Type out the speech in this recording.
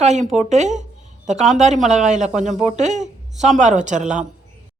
காயும் போட்டு இந்த காந்தாரி மிளகாயில் கொஞ்சம் போட்டு சாம்பார் வச்சிடலாம்.